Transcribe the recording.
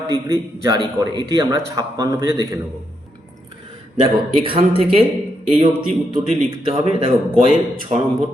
Degree জারি করে। এটি আমরা 56 পেজে দেখে নেব। দেখো, এখান থেকে এই অবধি উত্তরটি লিখতে হবে। দেখো, গয়ের 6 নম্বর।